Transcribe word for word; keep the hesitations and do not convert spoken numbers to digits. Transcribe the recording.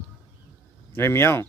Hey, meow.